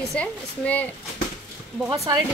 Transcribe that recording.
है। इसमें बहुत सारे।